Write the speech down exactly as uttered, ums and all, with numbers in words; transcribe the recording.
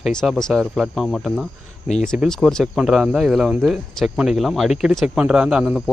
பைசா பசார் platform மட்டும்தான். நீங்கள் CIBIL score check பண்ணுறா இருந்தால் இதில் வந்து செக் பண்ணிக்கலாம். அடிக்கடி செக் பண்ணுறா இருந்தால் அந்தந்த.